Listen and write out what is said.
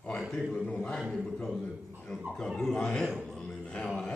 All right, people that don't like me because of who I am. I mean, how I